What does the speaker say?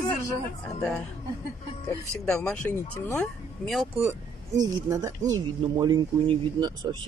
Держаться. Да. Как всегда, в машине темно, мелкую не видно, да? Не видно, маленькую не видно совсем.